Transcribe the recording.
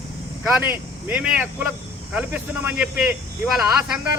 కానీ మేమే హక్కులు కల్పిస్తున్నామని చెప్పి ఇవాళ ఆ సంఘాల.